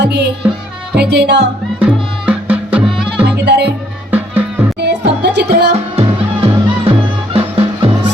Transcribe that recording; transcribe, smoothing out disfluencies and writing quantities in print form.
ಹೆಜ್ಜೆಯನ್ನ ಹಾಕಿದ್ದಾರೆ. ಸ್ತಬ್ಧ ಚಿತ್ರಣ.